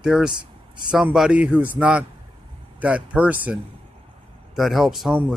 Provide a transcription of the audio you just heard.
There's somebody who's not that person that helps homeless.